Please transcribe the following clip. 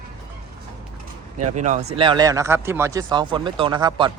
เนี่ยพี่น้องแล้วแล้วนะครับ ที่หมอชิด2ฝนไม่ตกนะครับปลอด